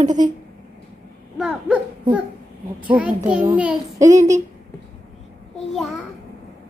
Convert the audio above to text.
ఏంటిది? ఇదేంటి?